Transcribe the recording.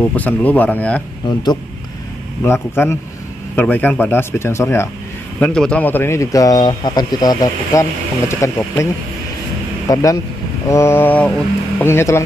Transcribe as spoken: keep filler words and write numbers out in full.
Pesan dulu barangnya untuk melakukan perbaikan pada speed sensornya. Dan kebetulan motor ini juga akan kita lakukan pengecekan kopling dan uh, penyetelan.